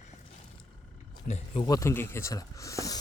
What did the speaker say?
네, 요거 같은 게 괜찮아.